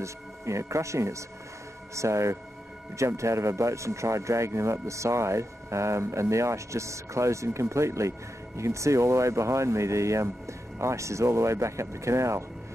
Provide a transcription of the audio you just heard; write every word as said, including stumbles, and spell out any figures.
You know, crushing us. So we jumped out of our boats and tried dragging them up the side, um, and the ice just closed in completely. You can see all the way behind me the um, ice is all the way back up the canal.